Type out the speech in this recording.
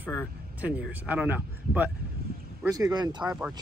For 10 years. I don't know. But we're just gonna go ahead and tie up our